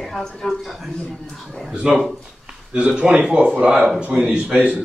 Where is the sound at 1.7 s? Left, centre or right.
Centre.